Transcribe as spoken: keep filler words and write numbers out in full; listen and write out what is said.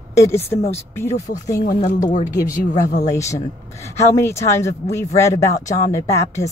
It is the most beautiful thing when the Lord gives you revelation. How many times have we read about John the Baptist?